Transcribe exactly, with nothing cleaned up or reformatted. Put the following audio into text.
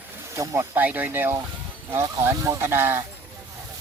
จงหมดไปโดยเร็วแล้วขออนุโมทนา